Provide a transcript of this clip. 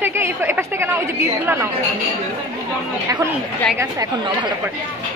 থেকে এ পাশ থেকে নাও, ওই যে বিফগুলো নাও, এখন জায়গা আছে, এখন নাও ভালো করে।